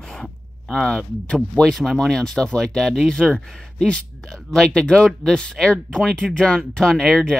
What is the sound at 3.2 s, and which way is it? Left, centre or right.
Speech, left.